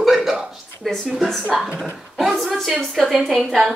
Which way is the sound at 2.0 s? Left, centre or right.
Centre.